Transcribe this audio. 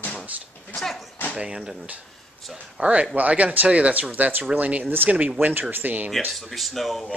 Almost. Exactly. Abandoned. So. All right. Well, I got to tell you, that's really neat. And this is going to be winter themed. Yes, there'll be snow.